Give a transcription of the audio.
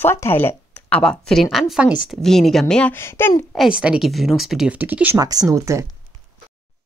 Vorteile. Aber für den Anfang ist weniger mehr, denn er ist eine gewöhnungsbedürftige Geschmacksnote.